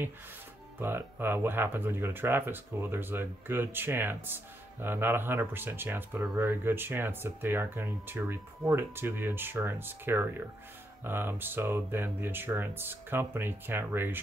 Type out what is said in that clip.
But what happens when you go to traffic school, there's a good chance, not 100% chance, but a very good chance that they aren't going to report it to the insurance carrier. So then the insurance company can't raise